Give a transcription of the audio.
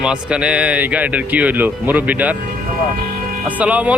মাঝখানে এই গাড়িটার কি হইলো মুরব্বিটার? আসসালামু।